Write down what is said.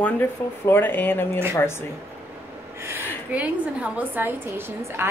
Wonderful Florida A&M University. Greetings and humble salutations. I